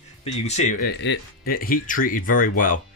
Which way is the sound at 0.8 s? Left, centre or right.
Left.